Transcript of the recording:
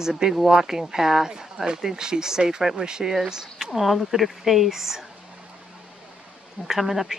Is a big walking path. I think she's safe right where she is. Oh, look at her face. I'm coming up